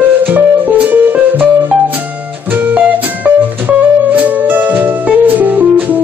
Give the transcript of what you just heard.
(no speech)